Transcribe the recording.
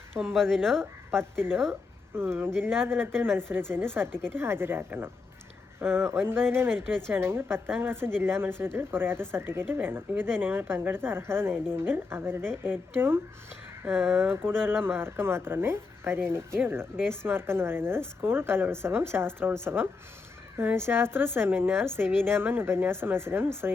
ഒമ്പതിലോ 10-ലോ ജില്ലാതലത്തിൽ മത്സരിച്ചതിന്റെ certificate ഹാജരാക്കണം. ഒൻപതിലെ merit വെച്ചാണെങ്കിൽ 10-ാം class ജില്ലാ മത്സരത്തിൽ കുറയാത്ത സർട്ടിഫിക്കറ്റ് വേണം. വിവിധ ഇനങ്ങളിൽ പങ്കെടുത്ത് അർഹത നേടിയെങ്കിൽ അവരുടെ ഏറ്റവും കൂടുതലുള്ള മാർക്ക് മാത്രമേ പരിഗണിക്കുകയുള്ളൂ. ഗ്രേസ് മാർക്ക് എന്ന് പറയുന്നത് സ്കൂൾ കലോത്സവം, ശാസ്ത്രോത്സവം, ശാസ്ത്ര seminar, CV Raman ഉപന്യാസ മത്സരം, ശ്രീ.